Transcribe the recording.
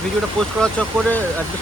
ভিডিওটা পোস্ট করার চক্করে আজকে।